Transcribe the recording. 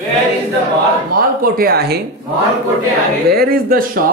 Mall कोठे आहे? Where is the shop?